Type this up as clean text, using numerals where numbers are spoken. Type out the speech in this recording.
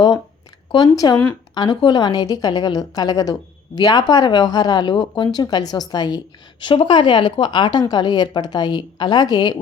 కొంచెం అనుకూలం అనేది కలగదు. వ్యాపార వ్యవహారాలు కొంచెం కలిసి వస్తాయి. శుభకార్యాలకు ఆటంకాలు ఏర్పడతాయి. అలాగే.